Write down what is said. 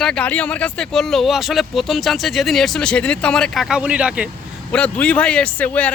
গাড়ি আমার কাছ থেকে করলো, ও আসলে প্রথম চান্সে যেদিন এসেছিলো সেদিনই তো আমার কাকা বলি ডাকে। ওরা দুই ভাই এসছে, ও।